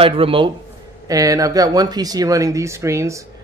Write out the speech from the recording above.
Remote, and I've got one PC running these screens.